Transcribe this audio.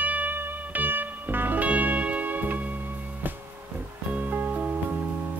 (no speech)